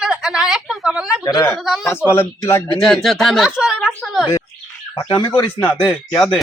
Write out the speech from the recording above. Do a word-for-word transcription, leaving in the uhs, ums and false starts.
না, একটা কমার লাগবে, দুই পালে জাল লাগবো। পাঁচ পালে তুই লাগবি নি? আচ্ছা আচ্ছা থামেন। পাঁচ পালে, পাঁচ পালে। পাকামি করিস না, দে টিয়া দে।